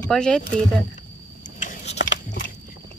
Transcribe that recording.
Có rét tí rồi.